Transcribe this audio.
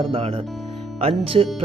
ചേർന്നാണ് 5.